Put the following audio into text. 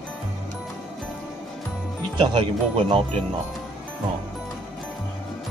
りっちゃん最近膀胱炎治ってんな。なあ。